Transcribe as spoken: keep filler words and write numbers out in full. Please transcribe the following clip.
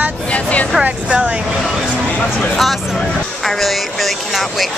Yes, yes. Correct spelling. Awesome. I really, really cannot wait.